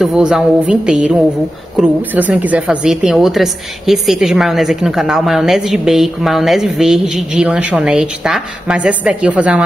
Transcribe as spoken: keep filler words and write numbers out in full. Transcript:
Eu vou usar um ovo inteiro, um ovo cru. Se você não quiser fazer, tem outras receitas de maionese aqui no canal. Maionese de bacon, maionese verde de lanchonete, tá? Mas essa daqui eu vou fazer uma